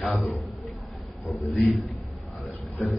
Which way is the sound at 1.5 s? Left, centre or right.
Centre.